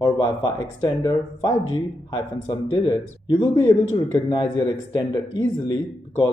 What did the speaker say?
or Wi-Fi extender 5G hyphen some digits. You will be able to recognize your extender easily because